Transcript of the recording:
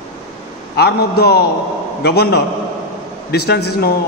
Arm of the governor, distance is no.